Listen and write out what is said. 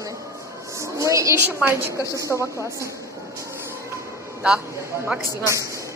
Мы ищем мальчика шестого класса. Да, Максима.